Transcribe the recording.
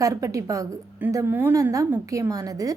கருப்பட்டி பாகு, இந்த மூணும் தான் முக்கியமானது.